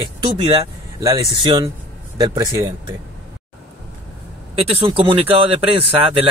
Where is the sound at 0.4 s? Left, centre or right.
Right.